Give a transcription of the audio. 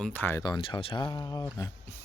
ผมถ่ายตอนเช้าๆนะ